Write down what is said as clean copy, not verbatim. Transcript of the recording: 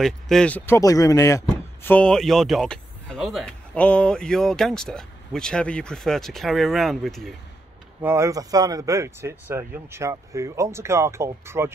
There's probably room in here for your dog. Hello there. Or your gangster, whichever you prefer to carry around with you. Well, over fan in the boot, it's a young chap who owns a car called Project.